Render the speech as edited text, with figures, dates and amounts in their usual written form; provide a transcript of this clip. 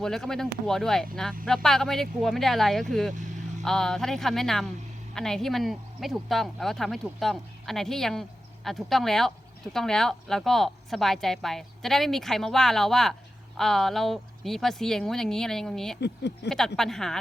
แล้วก็ไม่ต้องกลัวด้วยนะแล้วป้าก็ไม่ได้กลัวไม่ได้อะไรก็คือ ถ้าให้คำแนะนำอันไหนที่มันไม่ถูกต้องเราก็ทำให้ถูกต้อง อันไหนที่ยังถูกต้องแล้วถูกต้องแล้วเราก็สบายใจไป จะได้ไม่มีใครมาว่าเราว่า เราหนีภาษีอย่างงู้นอย่างนี้อะไรอย่างนี้ ก็จัดปัญหา